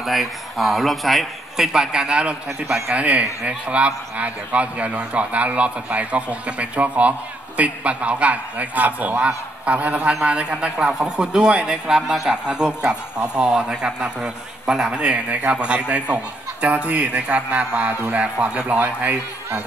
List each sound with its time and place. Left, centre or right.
0.0 s a man's voice: centre; by 19.1 s right